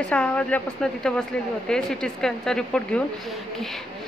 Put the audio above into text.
6 वाजल्यापासून तिथं बसलेली होते CT स्कॅनचा रिपोर्ट घेऊन की.